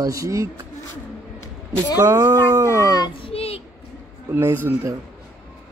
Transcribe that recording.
आशिक, मुस्कान नहीं सुनता।